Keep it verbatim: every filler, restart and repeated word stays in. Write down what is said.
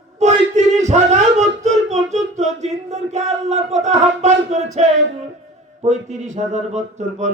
পঁয়ত্রিশ হাজার বছর পর্যন্ত জিনদেরকে আল্লাহর কথা আহ্বান করেছেন। পঁয়ত্রিশ হাজার বছর পর।